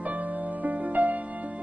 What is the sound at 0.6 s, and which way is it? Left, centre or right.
Music, right.